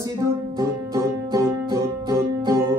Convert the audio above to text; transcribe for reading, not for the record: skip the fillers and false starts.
سي دو دو دو دو دو دو دو.